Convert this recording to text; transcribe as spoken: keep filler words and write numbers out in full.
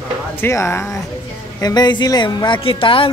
Sí, va. En vez de decirle, aquí está.